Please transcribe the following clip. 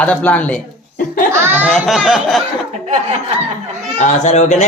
పాత ప్లాన్లే. సరే, ఓకే.